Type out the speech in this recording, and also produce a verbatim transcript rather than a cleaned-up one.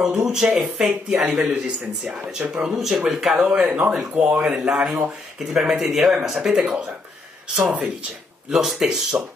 Produce effetti a livello esistenziale, cioè produce quel calore, no, nel cuore, nell'animo, che ti permette di dire: beh, ma sapete cosa? Sono felice, lo stesso.